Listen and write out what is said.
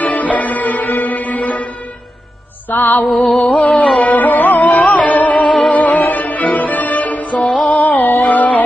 受。